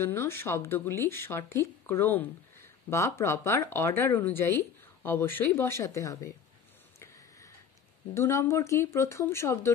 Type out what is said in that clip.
জন্য শব্দগুলি সঠিক ক্রম বা প্রপার অর্ডার অনুযায়ী অবশ্যই বসাতে হবে। 2 নম্বর কি? প্রথম শব্দ।